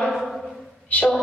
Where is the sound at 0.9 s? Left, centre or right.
Left.